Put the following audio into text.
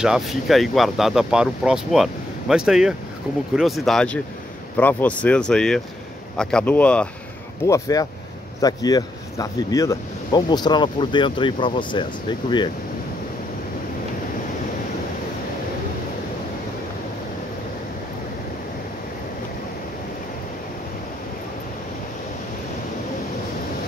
Já fica aí guardada para o próximo ano. Mas tá aí, como curiosidade para vocês aí, a canoa Boa Fé está aqui na avenida. Vamos mostrá-la por dentro aí para vocês. Vem comigo.